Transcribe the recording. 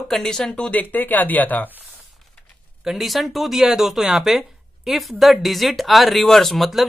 Condition 2 देखते हैं क्या दिया था। कंडीशन 2 दिया है दोस्तों यहाँ पे, if the digit are reverse, मतलब।